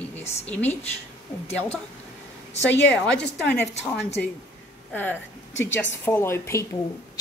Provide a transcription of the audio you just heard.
This image of Delta. So yeah, I just don't have time to just follow people.